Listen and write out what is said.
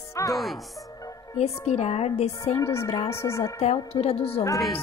2. Expirar descendo os braços até a altura dos ombros.